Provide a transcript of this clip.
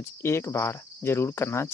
एक बार जरूर करना।